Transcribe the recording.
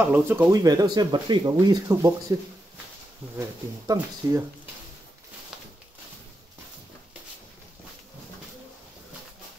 Lo chu ka ui ve deuh sia, battery ka ui deuh bawk sia ve ting tang sia.